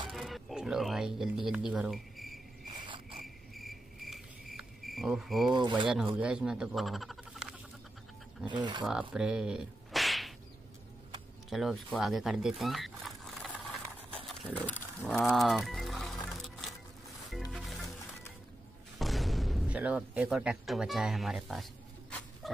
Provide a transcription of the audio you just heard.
चलो भाई जल्दी जल्दी भरो। ओहो वजन हो गया इसमें तो बहुत। अरे बाप रे। चलो इसको आगे कर देते हैं। चलो वाह। चलो अब एक और ट्रैक्टर बचा है हमारे पास।